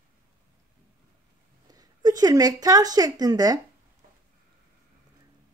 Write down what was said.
3 ilmek ters şeklinde.